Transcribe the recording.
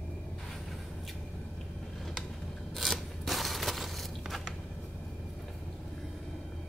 (no speech)